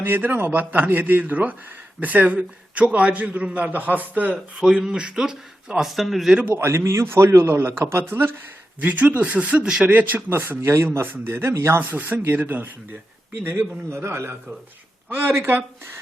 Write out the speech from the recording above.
Battaniyedir ama battaniye değildir o. Mesela çok acil durumlarda hasta soyunmuştur. Hastanın üzeri bu alüminyum folyolarla kapatılır. Vücut ısısı dışarıya çıkmasın, yayılmasın diye, değil mi? Yansısın, geri dönsün diye. Bir nevi bununla da alakalıdır. Harika.